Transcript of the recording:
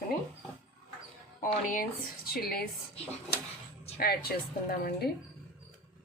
Onions, chillies add చేసుకుందామండి.